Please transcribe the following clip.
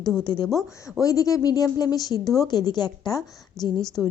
হতে দেবো। ওইদিকে মিডিয়াম ফ্লেমে সিদ্ধ হোক, এদিকে একটা জিনিস তৈরি।